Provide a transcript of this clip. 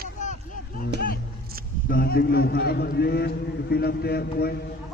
Dan dik lo khat a mat zing e, nupi lamte point.